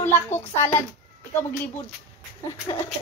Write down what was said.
Lola cook salad. Ikaw maglibod.